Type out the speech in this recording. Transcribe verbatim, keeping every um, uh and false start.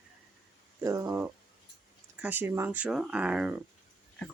তো খাসির মাংস আর।